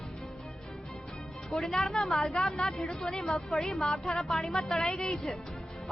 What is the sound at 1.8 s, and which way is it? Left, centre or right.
Speech, centre.